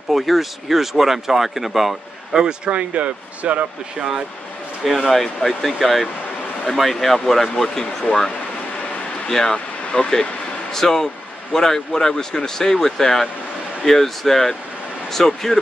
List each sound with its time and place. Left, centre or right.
0.1 s speech: centre
2.3 s a man's voice: right
2.7 s speech: right
4.8 s speech: centre
9.3 s speech: centre
9.9 s speech: left
10.7 s speech: centre